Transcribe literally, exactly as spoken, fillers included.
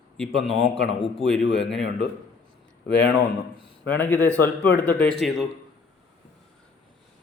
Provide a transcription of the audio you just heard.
ഇപ്പം നോക്കണം ഉപ്പ് എരിവ് എങ്ങനെയുണ്ട്, വേണമെന്ന്. വേണമെങ്കിൽ ഇത് സ്വല്പം എടുത്ത് ടേസ്റ്റ് ചെയ്തു.